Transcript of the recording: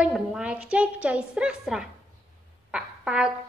ញបន្លែខ្ចីខ្ចីស្រស់ស្រស់ប៉ាក់ប៉ើក។